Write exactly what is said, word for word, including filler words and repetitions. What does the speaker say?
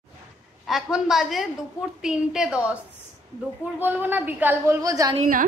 এখন বাজে দুপুর তিনটে দশ। দুপুর বলবো না বিকাল বলবো জানি না।